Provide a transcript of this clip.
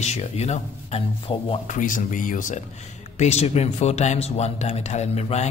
You know, and for what reason we use it. Pastry cream 4 times, 1 time Italian meringue.